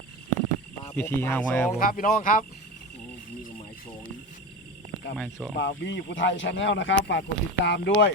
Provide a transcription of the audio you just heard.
วิธีหาหอยครับผม ครับพี่น้องครับ โอ้มีก็หมายสอง ไม้สอง บ่าวบี้ผู้ไทย Channel นะครับ ฝากกดติดตามด้วย